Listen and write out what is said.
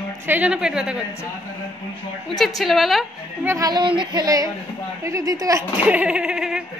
সেই জন্য পেট ব্যথা করছে। উচিত ছিল বলো, তোমরা ভালো মন্দ খেলে একটু দিতে পারতে।